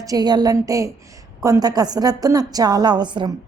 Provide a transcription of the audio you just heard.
చేయాలంటే కొంత కసరత్తు నాకు చాలా అవసరం.